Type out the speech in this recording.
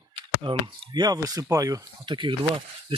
Я висипаю таких два.